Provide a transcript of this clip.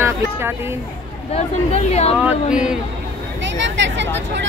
का दिन दर्शन कर लिया बहुत भीड़। नहीं मैम, दर्शन तो छोड़ो।